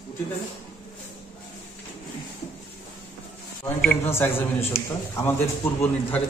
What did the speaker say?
Joint entrance এক্সামিনেশনটা আমাদের পূর্ব নির্ধারিত।